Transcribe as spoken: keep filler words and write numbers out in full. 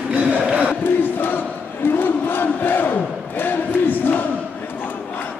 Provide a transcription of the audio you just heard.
Libertad.